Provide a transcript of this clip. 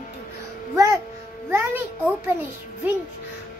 When he opened his wings,